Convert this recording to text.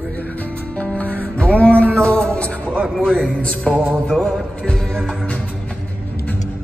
No one knows what waits for the dead.